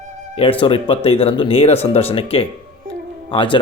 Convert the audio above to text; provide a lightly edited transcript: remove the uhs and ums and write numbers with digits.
2025ರಂದು ನೇರ ಸಂದರ್ಶನಕ್ಕೆ ಹಾಜರ.